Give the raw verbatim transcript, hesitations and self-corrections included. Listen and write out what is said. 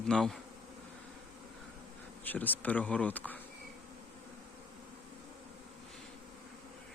Через перегородку.